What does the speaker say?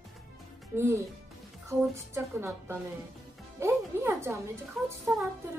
2位、顔ちっちゃくなったね。え、みやちゃんめっちゃ顔ちっちゃなってる。